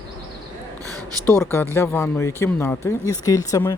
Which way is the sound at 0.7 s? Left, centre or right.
Centre.